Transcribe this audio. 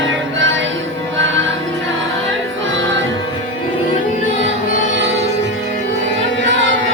বায়ু বাংলার ফল, পূর্ণ হোক, পূর্ণ।